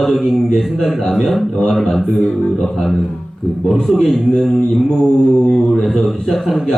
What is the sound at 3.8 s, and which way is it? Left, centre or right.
A man's voice, centre.